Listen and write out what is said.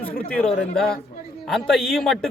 ಸಂಸ್ಕೃತಿ ಇರೋದ್ರಿಂದ ಅಂತ ಈ ಮಟ್ಟಕ್ಕೆ.